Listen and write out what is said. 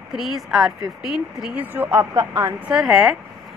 3s are 15, 3s जो आपका answer है।